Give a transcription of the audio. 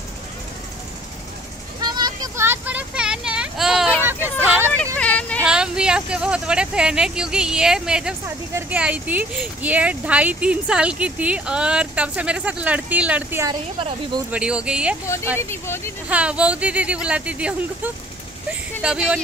हम आपके बहुत बड़े फैन हैं। हम भी आपके बहुत बड़े फैन हैं। हम भी आपके बहुत बड़े फैन हैं, क्योंकि ये मैं जब शादी करके आई थी ये 2.5-3 साल की थी और तब से मेरे साथ लड़ती लड़ती आ रही है, पर अभी बहुत बड़ी हो गई है। हाँ, बौदी दीदी बुलाती थी हमको। तभी वो।